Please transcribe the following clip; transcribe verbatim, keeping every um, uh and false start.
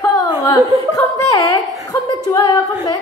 컴백! 컴백 좋아요, 컴백.